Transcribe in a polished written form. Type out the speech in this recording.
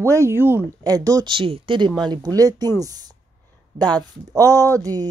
Way Yul Edochie take dey manipulate things that all the.